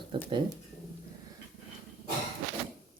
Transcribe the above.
ചേർത്തിട്ട്.